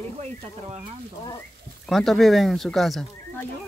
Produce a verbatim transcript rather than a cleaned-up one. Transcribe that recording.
Hijo ahí está trabajando. ¿Cuántos viven en su casa?